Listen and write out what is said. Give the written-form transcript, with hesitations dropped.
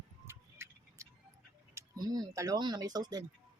Talong na may sauce din.